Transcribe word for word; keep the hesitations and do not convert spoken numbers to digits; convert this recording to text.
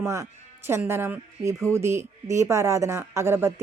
చందనం, విభూది, దీపారాధన, అగరబత్తి.